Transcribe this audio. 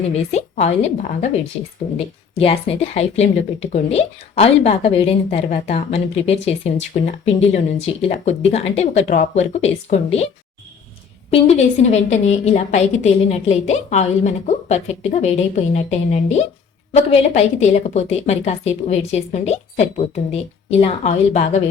వేసి ఆయిల్ని బాగా వేడి చేసుకోండి. గ్యాస్ని అయితే హై ఫ్లేమ్లో పెట్టుకోండి. ఆయిల్ బాగా వేడైన తర్వాత మనం ప్రిపేర్ చేసి ఉంచుకున్న పిండిలో నుంచి ఇలా కొద్దిగా అంటే ఒక డ్రాప్ వరకు వేసుకోండి. పిండి వేసిన వెంటనే ఇలా పైకి తేలినట్లయితే ఆయిల్ మనకు పర్ఫెక్ట్గా వేడైపోయినట్టేనండి. ఒకవేళ పైకి తేలకపోతే మరి కాసేపు వేడి చేసుకోండి, సరిపోతుంది. ఇలా ఆయిల్ బాగా